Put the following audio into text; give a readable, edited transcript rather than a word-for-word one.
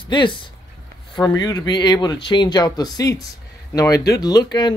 This from you to be able to change out the seats. Now I did look on